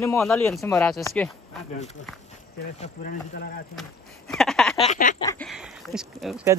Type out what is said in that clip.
म भन्दा अलि ह्यान्डसम भएर आएको छस् के। उसका।